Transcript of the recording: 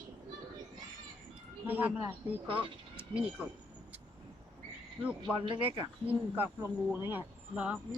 มาทำอะไร ตีกอล์ฟมินิกอล์ฟลูกบอลเล็กๆอ่ะมินิกอล์ฟลงรูนี่ไง เหรอ